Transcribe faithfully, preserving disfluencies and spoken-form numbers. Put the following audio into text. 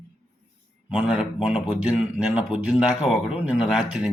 మొన్న మొన్న పొద్దున్న నిన్న పొద్దున్న దాకా ఒకడు, నిన్న రాత్రి.